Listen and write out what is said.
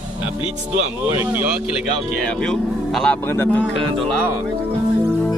A Blitz do Amor aqui, ó, que legal que é, viu? Tá lá a banda tocando lá, ó.